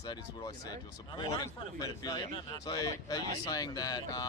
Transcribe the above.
That is what I said. You're supporting pedophilia. So are you saying that